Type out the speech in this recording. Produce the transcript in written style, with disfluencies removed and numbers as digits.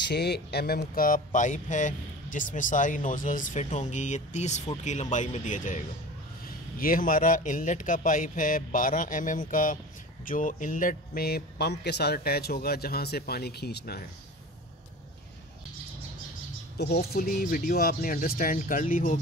6 mm का pipe है जिसमें सारी नोज़ल्स फिट होंगी। ये 30 फुट की लंबाई में दिया जाएगा। ये हमारा इनलेट का पाइप है 12 mm का, जो इनलेट में पंप के साथ अटैच होगा जहां से पानी खींचना है। तो होपफुली वीडियो आपने अंडरस्टैंड कर ली होगी।